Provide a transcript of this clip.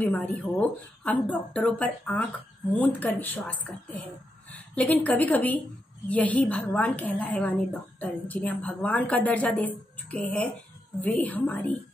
बीमारी हो, हम डॉक्टरों पर आंख मूंद कर विश्वास करते हैं। लेकिन कभी कभी यही भगवान कहलाए वाले डॉक्टर, जिन्हें हम भगवान का दर्जा दे चुके हैं, वे हमारी।